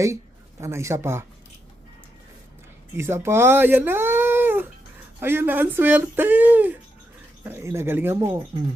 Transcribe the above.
Tana, isa pa. Isa pa. Ayan na. Ayan na ang swerte. Ay, nagalingan mo.